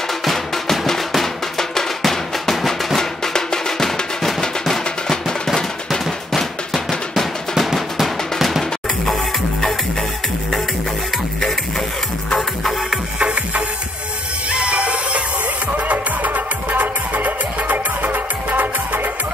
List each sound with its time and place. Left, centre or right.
0.2 s drum: centre
3.0 s music: centre
5.9 s drum: centre
7.5 s music: centre
12.3 s music: centre
13.2 s music: right
15.9 s music: right